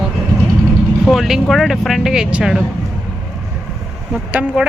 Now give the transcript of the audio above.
Folding కూడా డిఫరెంట్గా ఇచ్చాడు. మొత్తం కూడా.